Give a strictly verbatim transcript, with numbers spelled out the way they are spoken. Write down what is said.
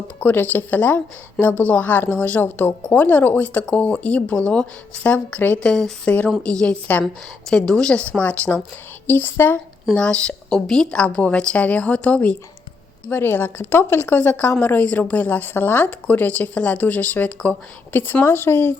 Куряче філе набуло гарного жовтого кольору, ось такого, і було все вкрите сиром і яйцем. Це дуже смачно. І все, наш обід або вечеря готові. Зварила картопельку за камерою, зробила салат, куряче філе дуже швидко підсмажується.